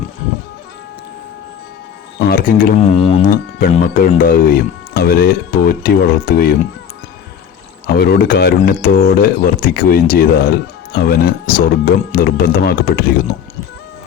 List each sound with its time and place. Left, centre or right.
2.1 s a man's voice: left
7.9 s a man's voice: left